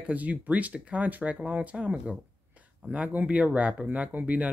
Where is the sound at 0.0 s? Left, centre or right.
Right.